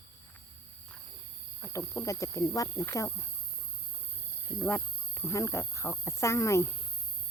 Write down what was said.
ก็ตรงปู๊นก็จะเป๋นวัดนะเจ้า เป๋นวัด ตรงหั้นก็เขาก็สร้างใหม่